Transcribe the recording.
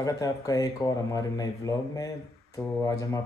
स्वागत है आपका एक और हमारे नए ब्लॉग में। तो आज हम।